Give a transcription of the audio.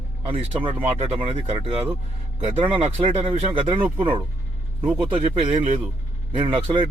అని ఇష్టం ఉన్నట్టు మాట్లాడటం అనేది కరెక్ట్ కాదు. గద్దరన్న నక్సలైట్ అనే విషయం గద్దరన్న ఒప్పుకున్నాడు. నువ్వు కొత్త చెప్పేది ఏం లేదు. నేను నక్సలైట్.